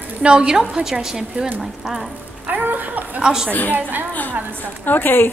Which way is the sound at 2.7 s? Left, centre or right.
Right.